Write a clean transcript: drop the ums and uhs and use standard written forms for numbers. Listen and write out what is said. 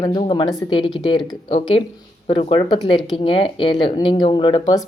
வந்து உங்கள் மனசு தேடிக்கிட்டே இருக்குது. ஓகே, ஒரு குழப்பத்தில் இருக்கீங்க. இல்லை நீங்கள் உங்களோட.